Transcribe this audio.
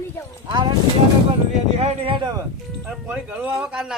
આ રે હેડ હેડ હવે. અરે પાણી ઘણું આવે કાલ.